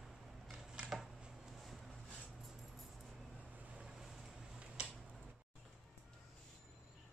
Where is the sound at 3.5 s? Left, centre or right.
Right.